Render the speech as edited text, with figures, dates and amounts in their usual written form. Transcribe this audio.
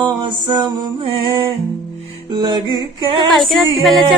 তো কালকে রাত্রিবেলা যা।